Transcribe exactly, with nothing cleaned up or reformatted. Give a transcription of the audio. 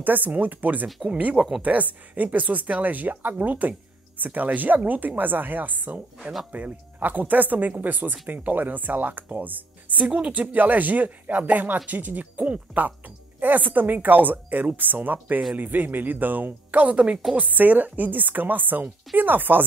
Acontece muito, por exemplo, comigo acontece em pessoas que têm alergia a glúten. Você tem alergia a glúten, mas a reação é na pele. Acontece também com pessoas que têm intolerância à lactose. Segundo tipo de alergia é a dermatite de contato. Essa também causa erupção na pele, vermelhidão, causa também coceira e descamação. E na fase